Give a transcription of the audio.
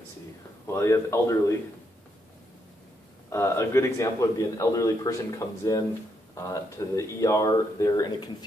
Let's see. Well, you have elderly. A good example would be an elderly person comes in to the ER. They're in a